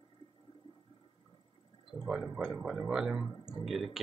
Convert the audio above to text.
Валим, валим, валим, валим. На гелике.